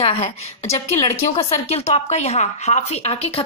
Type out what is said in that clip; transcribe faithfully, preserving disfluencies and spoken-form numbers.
है, जबकि लड़कियों का सर्किल तो आपका यहाँ हाफ ही आके खत्म।